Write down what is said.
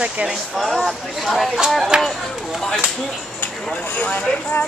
Getting set up, red carpet, line of crowd.